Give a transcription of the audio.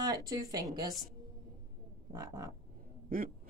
Like two fingers, like that.